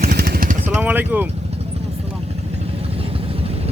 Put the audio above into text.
আসসালামু আলাইকুম।